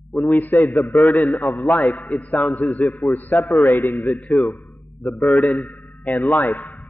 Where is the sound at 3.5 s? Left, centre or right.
Left.